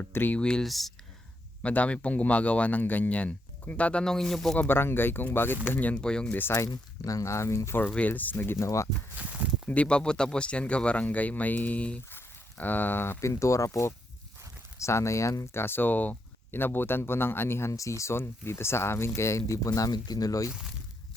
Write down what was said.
Three wheels. Madami pong gumagawa ng ganyan. Kung tatanungin nyo po kabarangay kung bakit ganyan po yung design ng aming four wheels na ginawa. Hindi pa po tapos yan kabarangay. May pintura po sana yan. Kaso inabutan po ng anihan season dito sa amin kaya hindi po namin tinuloy.